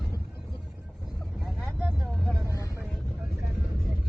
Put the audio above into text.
А надо доброго.